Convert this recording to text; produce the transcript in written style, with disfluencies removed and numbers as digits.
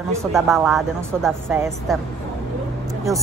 Eu não sou da balada, eu não sou da festa. Eu